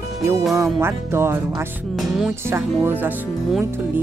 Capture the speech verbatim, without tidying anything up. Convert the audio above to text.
Eu amo, adoro, acho muito charmoso, acho muito lindo.